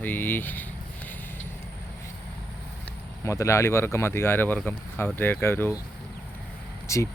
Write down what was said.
ഈ മുതലാളി വർഗം, അധികാരവർഗം, അവരുടെയൊക്കെ ഒരു ചീപ്പ്.